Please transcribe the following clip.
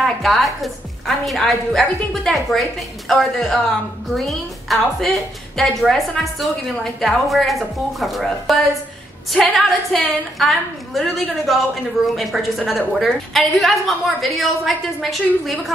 I got, because I mean, I do everything but that gray thing or the green outfit, that dress, and I still even like that. I would wear it as a pool cover up. Was 10 out of 10. I'm literally gonna go in the room and purchase another order. And if you guys want more videos like this, make sure you leave a comment.